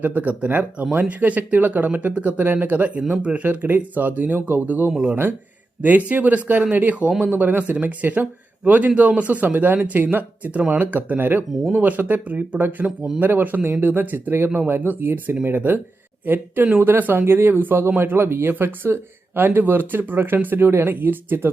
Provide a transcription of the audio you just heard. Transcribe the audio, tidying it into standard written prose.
കത്തനാർ. അമാനുഷിക ശക്തിയുള്ള കടമറ്റത്ത് കത്തനാറിന്റെ കഥ എന്നും പ്രേക്ഷകർക്കിടയിൽ സ്വാധീനവും കൗതുകവുമുള്ളതാണ്. ദേശീയ പുരസ്കാരം നേടിയ ഹോം എന്ന് പറയുന്ന സിനിമയ്ക്ക് ശേഷം റോജിൻ തോമസ് സംവിധാനം ചെയ്യുന്ന ചിത്രമാണ് കത്തനാർ. 3 വർഷത്തെ പ്രീ പ്രൊഡക്ഷനും 1.5 വർഷം നീണ്ടുനിന്ന ചിത്രീകരണവുമായിരുന്നു ഈ ഒരു സിനിമയുടേത്. ഏറ്റവും നൂതന സാങ്കേതിക വിഭാഗമായിട്ടുള്ള VFX and virtual പ്രൊഡക്ഷൻസിലൂടെയാണ് ഈ ചിത്രത്തിന്റെ.